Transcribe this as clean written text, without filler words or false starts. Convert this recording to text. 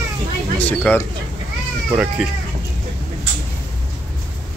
الموسيقار por aqui.